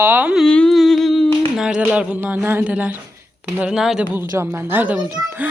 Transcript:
Neredeler bunlar? Neredeler? Bunları nerede bulacağım ben? Nerede bulacağım?